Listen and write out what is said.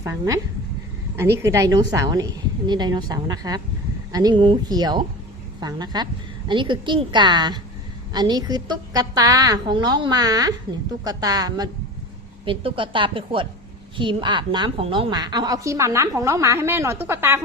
ฟังนะ อันนี้คือไดโนเสาร์นี่ อันนี้ไดโนเสาร์นะครับ อันนี้งูเขียว ฟังนะครับ อันนี้คือกิ้งก่า อันนี้คือตุ๊กตาของน้องหมา เนี่ยตุ๊กตามันเป็นตุ๊กตาเป็นขวดครีมอาบน้ำของน้องหมา เอาครีมอาบน้ำของน้องหมาให้แม่หน่อยตุ๊กตา